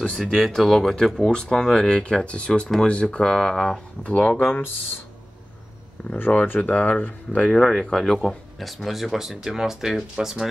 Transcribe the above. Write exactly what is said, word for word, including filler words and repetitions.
Susidėti logotipų užsklandą, reikia atsisiųst muziką vlogams. Žodžiu, dar, dar yra reikaliukų. Nes muzikos siuntimas tai pas mane.